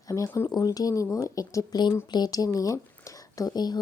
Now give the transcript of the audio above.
আমি এখন উল্টিয়ে নিব একটি প্লেন প্লেটে নিয়ে। তো এই।